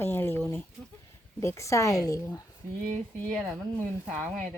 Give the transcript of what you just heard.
พ่อใหญ่หลิวนี่ เด็กชายหลิว สีอันนั้นมัน 13,000 ไง